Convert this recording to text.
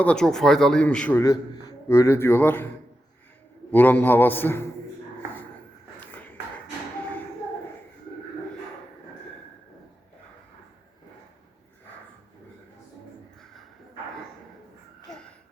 Da çok faydalıymış öyle diyorlar. Buranın havası.